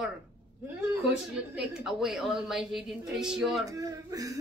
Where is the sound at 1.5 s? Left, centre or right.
Centre.